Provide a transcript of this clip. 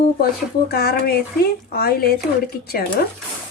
పసుపు, కారం వేసి ఆయిల్ వేసి ఉడికిచ్చాను.